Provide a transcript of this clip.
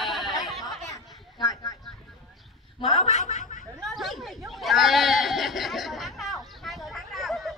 Rồi. 1, 2. Hai người thắng đâu? Hai người thắng đâu?